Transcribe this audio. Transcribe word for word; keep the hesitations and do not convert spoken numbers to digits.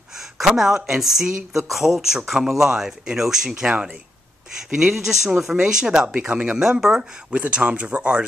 Come out and see the culture come alive in Ocean County. If you need additional information about becoming a member with the Toms River Artists